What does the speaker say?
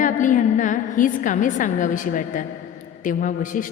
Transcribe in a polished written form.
आपली ह्यांना हीच कामे सांगावीशी वाटतात. तेव्हा वशिष्ठ.